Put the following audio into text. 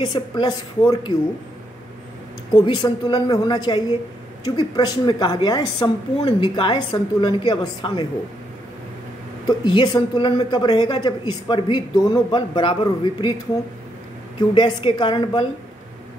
से +4Q को भी संतुलन में होना चाहिए, क्योंकि प्रश्न में कहा गया है संपूर्ण निकाय संतुलन की अवस्था में हो। तो ये संतुलन में कब रहेगा? जब इस पर भी दोनों बल बराबर और विपरीत हों। Q dash के कारण बल।